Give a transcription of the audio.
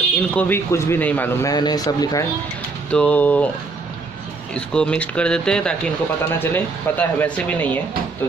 इनको भी कुछ भी नहीं मालूम, मैंने सब लिखा है। तो इसको मिक्स कर देते हैं ताकि इनको पता ना चले, पता है वैसे भी नहीं है। तो।